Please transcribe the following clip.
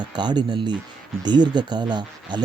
ಕಾಡಿನಲ್ಲಿ ದೀರ್ಘಕಾಲ.